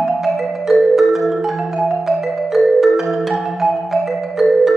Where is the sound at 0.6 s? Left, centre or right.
Centre.